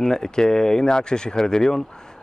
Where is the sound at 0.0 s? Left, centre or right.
Centre.